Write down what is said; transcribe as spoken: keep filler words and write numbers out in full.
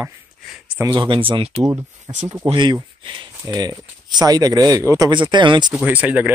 Estamos organizando tudo. Assim que o correio é, sair da greve, ou talvez até antes do correio sair da greve,